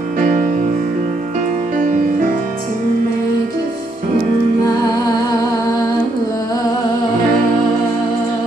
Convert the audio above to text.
To make you feel my love.